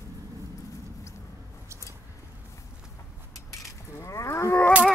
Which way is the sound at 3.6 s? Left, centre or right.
Left.